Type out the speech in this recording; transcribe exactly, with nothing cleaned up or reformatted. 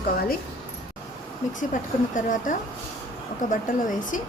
కోవాలి. మిక్సీ పట్టుకున్న తర్వాత ఒక బట్టలో వేసి.